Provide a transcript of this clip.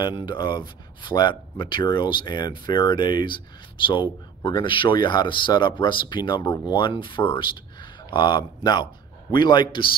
Of flat materials and Faradays. So we're going to show you how to set up recipe number 1 first. Now, we like to